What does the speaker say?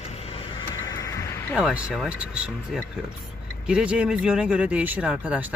Yavaş yavaş çıkışımızı yapıyoruz. Gireceğimiz yöne göre değişir arkadaşlar.